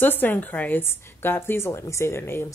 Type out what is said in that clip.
Sister in Christ. God, please don't let me say their names.